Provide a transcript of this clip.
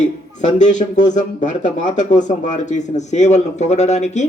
సందేశం కోసం, భరత మాత కోసం వారు చేసిన సేవలను పొగడడానికి.